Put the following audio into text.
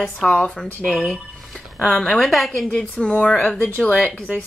Haul from today. I went back and did some more of the Gillette because I